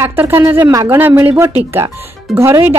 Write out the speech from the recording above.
ଡାକ୍ତରଖାନାରେ ମାଗଣା ମିଳିବ ଟିକା। ଘରୋଇ।